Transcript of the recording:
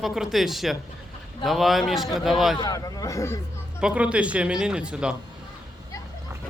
Покрути ще. Давай, Мішка, давай. Покрути ще іменинницю, да.